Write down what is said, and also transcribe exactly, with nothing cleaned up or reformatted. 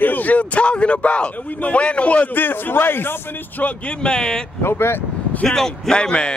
Is you talking about? When was this race? Jump in his truck, get mad. No bet. He gon' he Hey man.